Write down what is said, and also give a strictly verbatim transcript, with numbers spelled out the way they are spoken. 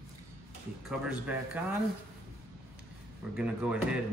The cover's back on. We're gonna go ahead and